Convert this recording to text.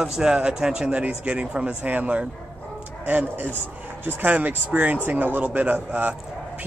Loves the attention that he's getting from his handler and is just kind of experiencing a little bit of